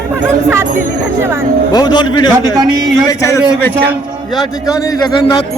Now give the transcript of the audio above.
म्हणून साथ दिली. धन्यवाद. भाऊ, 2 मिनिट. या ठिकाणी यश खैरे, विशाल. या ठिकाणी जगन्नाथ.